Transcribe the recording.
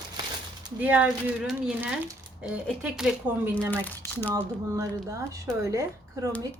Diğer bir ürün yine etekle kombinlemek için aldım bunları da. Şöyle kromik.